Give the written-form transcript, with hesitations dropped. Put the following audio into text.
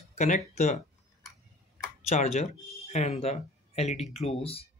Connect the charger and the LED glows.